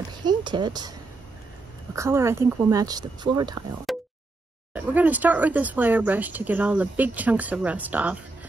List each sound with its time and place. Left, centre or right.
0.1 s speech: centre
2.0 s speech: centre
3.9 s a sound: centre
4.7 s speech: centre